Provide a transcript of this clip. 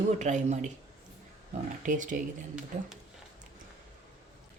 ನೀವು ಟ್ರೈ ಮಾಡಿ ನೋಡೋಣ ಟೇಸ್ಟ್ ಹೇಗಿದೆ ಅಂದ್ಬಿಟ್ಟು.